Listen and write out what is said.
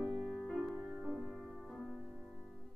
(no speech)